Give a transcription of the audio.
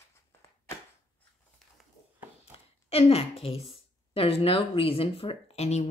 In that case, there's no reason for anyone.